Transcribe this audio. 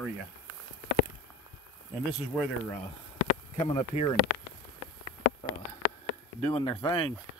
Area. And this is where they're coming up here and doing their thing.